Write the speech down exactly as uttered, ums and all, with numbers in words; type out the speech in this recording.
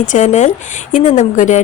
Channel. ഇന്ന് നമുക്കൊരു.